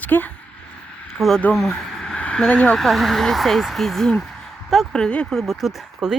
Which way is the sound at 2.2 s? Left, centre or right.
Left.